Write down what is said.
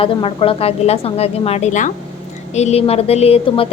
ಯಾವುದು ಮಾಡ್ಕೊಳಕ್ಕಾಗಿಲ್ಲ, ಸೊ ಹಂಗಾಗಿ ಮಾಡಿಲ್ಲ. ಇಲ್ಲಿ ಮರದಲ್ಲಿ ತುಂಬ.